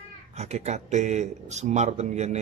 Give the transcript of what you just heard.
Hakikate Semar ten kene.